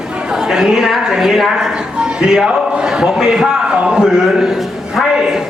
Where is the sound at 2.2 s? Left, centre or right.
Centre.